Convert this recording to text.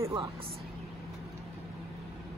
Locks.